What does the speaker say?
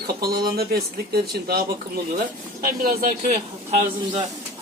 Kapalı alanda besledikleri için daha bakımlı oluyorlar. Ben biraz daha köy tarzında.